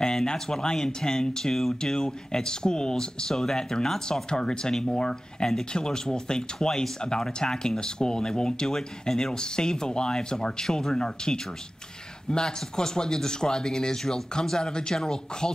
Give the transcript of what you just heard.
And that's what I intend to do at schools so that they're not soft targets anymore, and the killers will think twice about attacking a school, and they won't do it, and it'll save the lives of our children and our teachers. Max, of course, what you're describing in Israel comes out of a general culture.